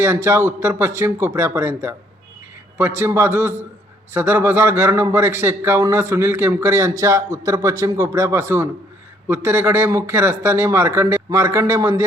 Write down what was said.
यांच्या उत्तर पश्चिम कोपऱ्यापर्यंत. पश्चिम बाजूस सदर बाजार घर नंबर 151 सुनील केमकर यांच्या उत्तर पश्चिम कोपऱ्यापासून उत्तरेकडे मुख्य रस्त्याने मार्कंडे मंदिर.